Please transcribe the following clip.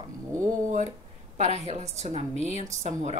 amor, para relacionamentos amorosos.